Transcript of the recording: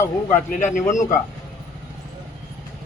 होऊ घातलेल्या निवडणुका.